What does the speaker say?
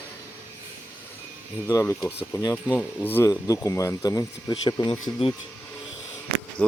Гідравліка, все понятно. З документами ці причепи у нас ідуть.